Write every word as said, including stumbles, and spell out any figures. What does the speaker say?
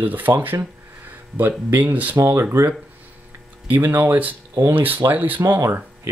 The function, but being the smaller grip, even though it's only slightly smaller,